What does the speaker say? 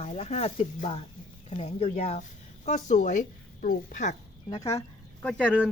ายละ50 บาท แขนงยาวๆ ก็สวยปลูกผักนะคะ ก็เจริญ